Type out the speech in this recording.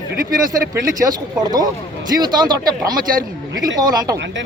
విడిపోయినా సరే పెళ్లి చేసుకోకూడదు, జీవితాంతం అంటే బ్రహ్మచారి మిగిలిపోవాలంటాం.